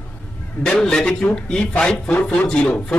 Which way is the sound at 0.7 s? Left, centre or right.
Centre.